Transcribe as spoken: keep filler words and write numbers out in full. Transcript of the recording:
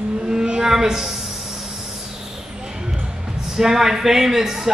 I'm a semi-famous.